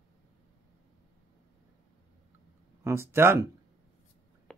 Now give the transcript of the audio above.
That's done.